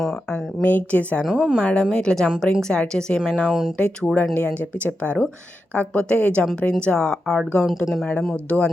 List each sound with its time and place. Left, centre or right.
0.6 s speech: left
1.4 s speech: centre
1.7 s speech: centre
3.4 s speech: centre
3.8 s speech: left